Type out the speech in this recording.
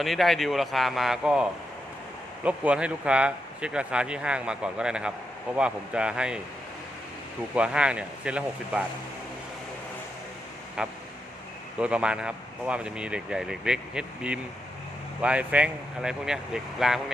อนนี้ได้ดีลราคามาก็ รบกวนให้ลูกค้าเช็คราคาที่ห้างมาก่อนก็ได้นะครับ เพราะว่าผมจะให้ ถูกกว่าห้างเนี่ยเส้นละ 60 บาท ครับ โดยประมาณนะครับ เพราะว่ามันจะมีเหล็กใหญ่เหล็กเล็ก H beam wire flange อะไรพวกเนี้ยเหล็กรางพวกเนี้ย